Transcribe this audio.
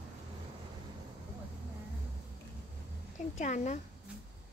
Tròn tròn đó.